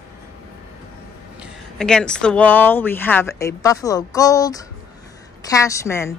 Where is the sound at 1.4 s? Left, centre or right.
Centre.